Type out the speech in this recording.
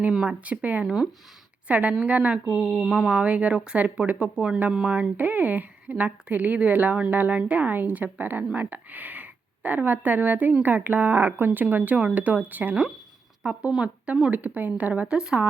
నేను మర్చిపోయాను. సడన్గా నాకు మా మావయ్య గారు ఒకసారి పొడిపప్పు వండమ్మా అంటే నాకు తెలీదు ఎలా వండాలంటే ఆయన చెప్పారనమాట. తర్వాత తర్వాత ఇంకా అట్లా కొంచెం కొంచెం వండుతూ వచ్చాను. పప్పు మొత్తం ఉడికిపోయిన తర్వాత.